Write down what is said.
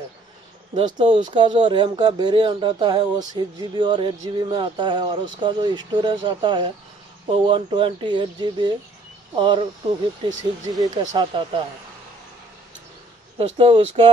दोस्तों उसका जो रैम का वेरिएंट आता है वो 6 GB और 8 GB में आता है और उसका जो स्टोरेज आता है वो 128 GB और 256 GB के साथ आता है। दोस्तों उसका।